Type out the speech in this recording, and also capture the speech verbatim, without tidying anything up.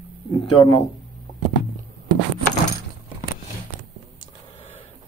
Internal.